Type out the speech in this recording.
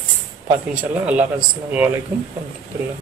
পাত ইনশাল্লাহ। আল্লাহ হাফেজ, আসসালামু আলাইকুম রহমতুল্লাহ।